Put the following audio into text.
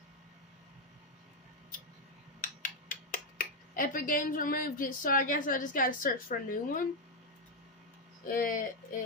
Epic Games removed it, so I guess I just gotta search for a new one.